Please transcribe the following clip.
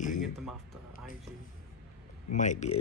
You can get them off the IG. Might be.